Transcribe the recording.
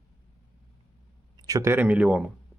4 міліома.